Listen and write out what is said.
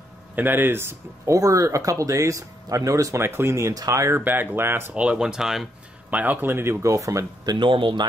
And that is, over a couple days, I've noticed when I clean the entire back glass all at one time, my alkalinity will go from the normal